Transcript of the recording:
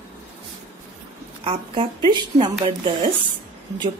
आपका पृष्ठ नंबर 10 जो